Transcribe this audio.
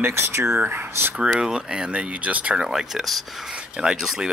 Mixture screw, and then you just turn it like this. And I just leave